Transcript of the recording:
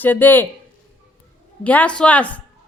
दे. घ्या श्वास.